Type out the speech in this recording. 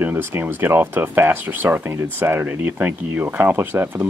In this game was get off to a faster start than you did Saturday. Do you think you accomplished that for the